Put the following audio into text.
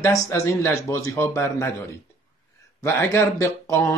دست از این لجبازی ها بر ندارید و اگر به.